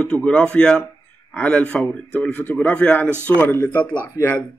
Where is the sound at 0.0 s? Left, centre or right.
Centre.